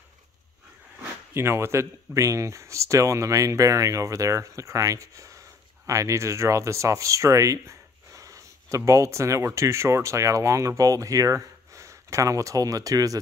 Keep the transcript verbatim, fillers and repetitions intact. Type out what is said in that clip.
You know, with it being still in the main bearing over there, the crank, I needed to draw this off straight. The bolts in it were too short, so I got a longer bolt here. Kind of what's holding the two is a